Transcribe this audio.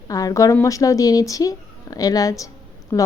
আর গরম মশলাও দিয়ে নিচ্ছি, এলাচ।